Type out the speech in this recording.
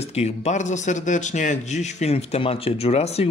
Wszystkich bardzo serdecznie. Dziś film w temacie Jurassic.